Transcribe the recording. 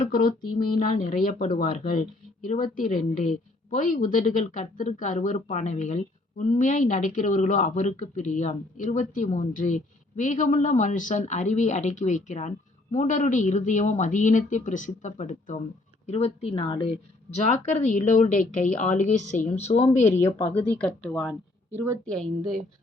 துன்மார்க்கரோ தீமையினால் நிறையப்படுவார்கள். 22. பொய் உதடுகள் கர்த்தருக்கு அருவருப்பானவைகள், உண்மையாய் நடக்கிறவர்களோ அவருக்கு பிரியம். 23. வேகமுள்ள மனுஷன் அறிவை அடக்கி வைக்கிறான், மூடருடைய இருதயமோ மதியீனத்தை பிரசித்தப்படுத்தும். 24. ஜாக்கிரதையுள்ளவர்களுடைய கை ஆளுகை செய்யும், சோம்பேறியோ பகுதி கட்டுவான். 25.